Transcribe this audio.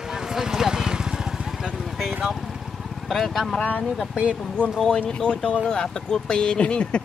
ដឹងទេ10ប្រើកាមេរ៉ានេះតែពេល900នេះដូចចូលលើអាតកូលពេនេះ។